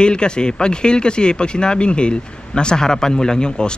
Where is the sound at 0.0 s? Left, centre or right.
Left.